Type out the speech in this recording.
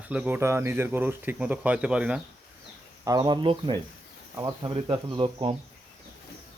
আসলে গরুটা নিজের গরু ঠিক মতো খাওয়াইতে পারি না, আর আমার লোক নেই, আমার ফ্যামিলিতে আসলে লোক কম।